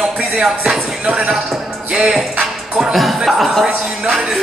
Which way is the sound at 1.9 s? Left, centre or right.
Right.